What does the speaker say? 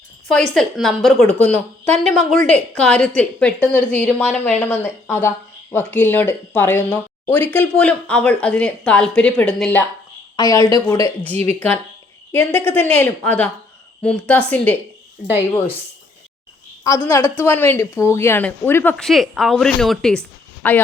Faisal number കൊടുക്കുന്നു. തന്റെ മകളുടെ കാര്യത്തിൽ പെട്ടെന്നൊരു തീരുമാനം വേണമെന്ന് അതാ വക്കീലിനോട് പറയുന്നു. ഒരിക്കൽ പോലും അവൾ അതിന് താല്പര്യപ്പെടുന്നില്ല അയാളുടെ കൂടെ ജീവിക്കാൻ. എന്തൊക്കെ തന്നെയായാലും അതാ മുംതാസിന്റെ ഡൈവോഴ്സ് അത് നടത്തുവാൻ വേണ്ടി പോവുകയാണ്. ഒരു പക്ഷേ ആ ഒരു നോട്ടീസ് അയാൾ.